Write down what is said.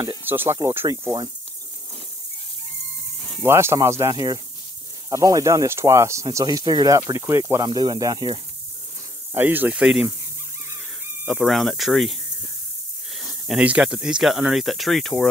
It. So it's like a little treat for him. Last time I was down here, I've only done this twice, and so he's figured out pretty quick what I'm doing down here. I usually feed him up around that tree, and he's got underneath that tree tore